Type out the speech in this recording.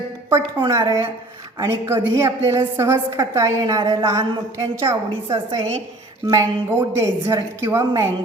झटपट होणार आहे आणि कधीही आपल्याला सहज खाता येणारं, लहान मोठ्यांच्या आवडीचं असं हे मँगो डेझर्ट किंवा मँगो.